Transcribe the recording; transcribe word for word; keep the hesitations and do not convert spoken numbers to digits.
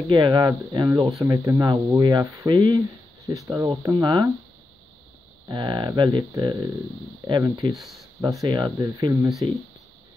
Gerhard en låt som heter Now We Are Free. Sista låten där. Eh, väldigt eh, äventyrsbaserad filmmusik.